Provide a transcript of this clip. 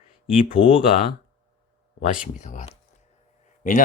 이 보어가 what입니다. What. 왜냐?